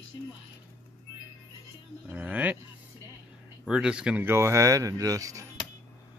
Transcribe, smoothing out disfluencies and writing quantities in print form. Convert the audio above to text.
Alright, we're just going to go ahead and just